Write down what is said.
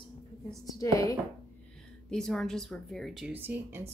Because today, these oranges were very juicy, and